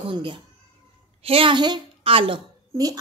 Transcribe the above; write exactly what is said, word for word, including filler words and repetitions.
बघून घ्या. हे आहे आलं. मी.